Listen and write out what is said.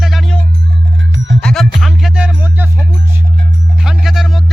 জানিও। একদম ধান ক্ষেতের মধ্যে, সবুজ ধান ক্ষেতের মধ্যে।